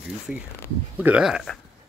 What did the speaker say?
Goofy. Look at that.